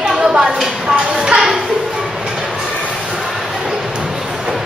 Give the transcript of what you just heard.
Balu.